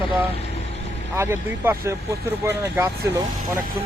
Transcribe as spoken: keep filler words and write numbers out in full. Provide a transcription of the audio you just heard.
আগে দুই পাশে প্রচুর পরিমাণে গাছ ছিল, অনেক সুন্দর।